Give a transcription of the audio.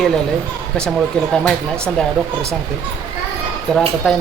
केलेलं आहे. कशामुळे केलं काय माहीत नाही, संध्याकाळी डॉक्टर सांगते. तर आता ताई.